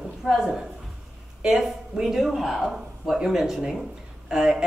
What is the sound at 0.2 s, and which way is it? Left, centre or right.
Speech, centre.